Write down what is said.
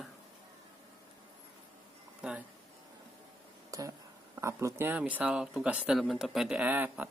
Nah, uploadnya misal tugas dalam bentuk PDF.